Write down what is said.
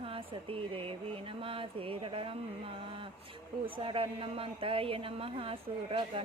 Mahāsatī Devī Namasse Saramma Pusaraṇamantaya Namaha.